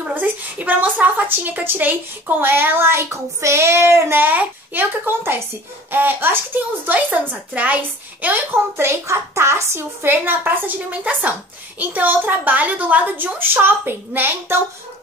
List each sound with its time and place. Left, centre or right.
0.1 s a woman's voice: right
8.7 s a woman's voice: right